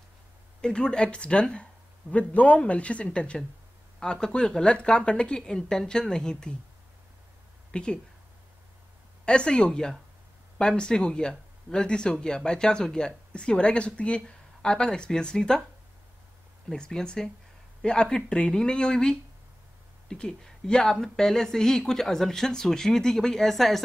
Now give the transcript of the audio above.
Include acts done with no malicious intention, आपका कोई गलत काम करने की इंटेंशन नहीं थी, ठीक है, ऐसा ही हो गया, बाय मिस्टेक हो गया, गलती से हो गया, बाय चांस हो गया। इसकी वजह क्या सकती है? आपके पास एक्सपीरियंस नहीं था, इनएक्सपीरियंस है, या आपकी ट्रेनिंग नहीं हुई भी, ठीक है, या आपने पहले से ही कुछ अजम्पशन सोची हुई थी कि भाई ऐसा ऐसा।